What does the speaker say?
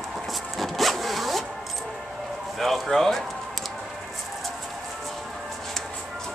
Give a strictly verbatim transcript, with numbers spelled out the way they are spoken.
Velcro it.